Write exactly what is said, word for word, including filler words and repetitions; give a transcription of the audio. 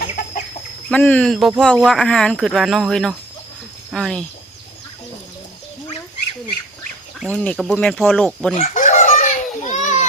มันบ่พอหัวอาหารคือว่าเนาะเฮ้ยเนาะ เอานี่ โอ้ยนี่ก็บ่แม่นพอโลกบ่นี่